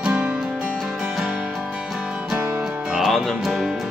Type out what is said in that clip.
On the moon.